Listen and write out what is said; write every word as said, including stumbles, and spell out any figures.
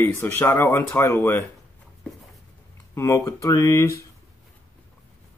So shout out Untitled Way. Mocha threes.